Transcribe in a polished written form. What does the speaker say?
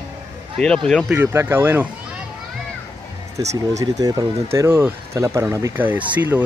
Sí, lo pusieron pico y placa, bueno. Este Siloé City TV para el mundo entero. Está la panorámica de Siloé.